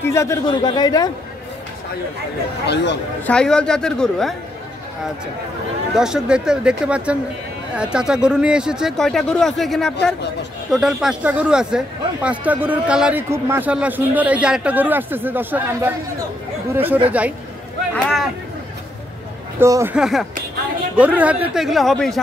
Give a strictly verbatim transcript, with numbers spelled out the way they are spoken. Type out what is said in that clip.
কি জাতের গরু কাকা এটা? সাইওয়াল জাতের গরু। হ্যাঁ, আচ্ছা দর্শক দেখতে দেখতে পাচ্ছেন চাচা গরু নিয়ে এসেছে। কয়টা গরু আছে এখানে আপনার? টোটাল পাঁচটা গরু আছে। পাঁচটা গরুর কালারই খুব মাশাআল্লাহ সুন্দর। এই যে আরেকটা গরু আসতেছে দর্শক, আমরা দূরে সরে যাই। তো গরুর হাটে তো এগুলো হবেই।